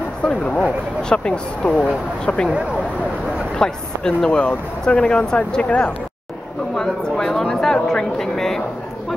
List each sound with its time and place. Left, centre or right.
0.3 s speech: centre
3.5 s speech: centre
6.7 s speech: centre